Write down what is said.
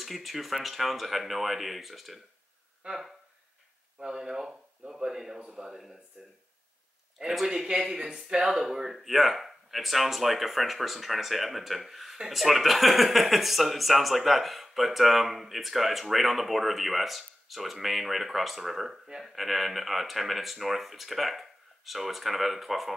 Two French towns I had no idea existed. Huh. Well, you know, nobody knows about Edmundston. Anyway, they can't even spell the word. Yeah, it sounds like a French person trying to say Edmonton. That's what it does. It sounds like that. But it's right on the border of the U.S., so it's Maine right across the river. Yeah. And then 10 minutes north, it's Quebec. So it's kind of at the Trois.